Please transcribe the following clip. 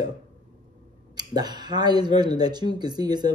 The highest version that you can see yourself.